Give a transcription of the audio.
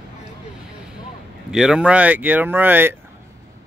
Get them right, get them right.